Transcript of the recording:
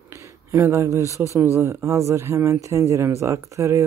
Evet arkadaşlar, sosumuz hazır. Hemen tenceremize aktarıyoruz.